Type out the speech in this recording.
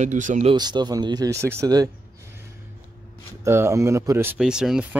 Do some little stuff on the E36 today. I'm gonna put a spacer in the front.